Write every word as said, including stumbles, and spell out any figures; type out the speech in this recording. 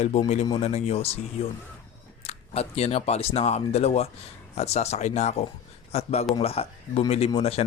Bumili muna ng yosi, yun. At yan nga, palis na nga kami dalawa at sasakay na ako. At bago ang lahat, bumili muna siya.